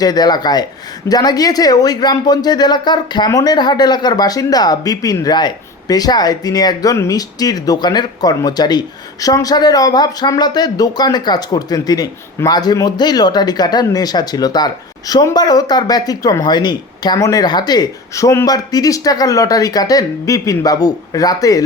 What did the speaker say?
এলাকায়। জানা গিয়েছে, ওই গ্রাম পঞ্চায়েত এলাকার খেমনের হাট এলাকার বাসিন্দা বিপিন রায়। পেশায় তিনি একজন মিষ্টির দোকানের কর্মচারী। সংসারের অভাব সামলাতে দোকানে কাজ করতেন তিনি। মাঝে মধ্যেই লটারি কাটার নেশা ছিল তার। সোমবারও তার ব্যতিক্রম হয়নি। খেমনের হাটে সোমবার 30 টাকার লটারি কাটেন বিপিন বাবু। রাতে।